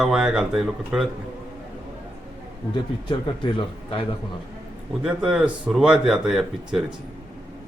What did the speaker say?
वाया घालताय लोक, कळत नाही. उद्या पिक्चर का ट्रेलर काय दाखवणार? उद्या तर सुरुवात आहे आता या पिक्चरची.